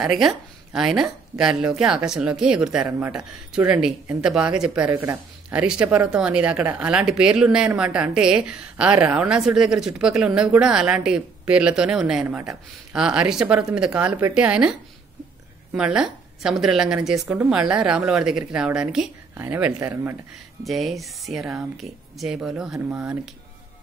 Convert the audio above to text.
ఒక్కసారిగా ఆయన గాలిలోకి ఆకాశంలోకి ఎగురుతారనమాట. చూడండి ఎంత బాగా చెప్పారు ఇక్కడ. అరిష్ట పర్వతం అనేది అక్కడ అలాంటి పేర్లు ఉన్నాయన్నమాట. అంటే ఆ రావణాసురుడి దగ్గర చుట్టుపక్కల ఉన్నవి కూడా అలాంటి పేర్లతోనే ఉన్నాయన్నమాట. ఆ అరిష్ట పర్వతం మీద కాలు పెట్టి ఆయన మళ్ళా సముద్ర లంఘనం చేసుకుంటూ మళ్ళా రాముల వారి దగ్గరికి రావడానికి ఆయన వెళ్తారనమాట. జై శ్రీరామ్కి జై బోలో హనుమాన్కి.